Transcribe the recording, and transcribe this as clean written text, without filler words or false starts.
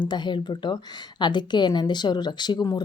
ಅಂತ ಹೇಳ್ಬಿಟ್ಟು. ಅದಕ್ಕೆ ನಂದೀಶ್ ಅವರು ರಕ್ಷಿಗೂ 3.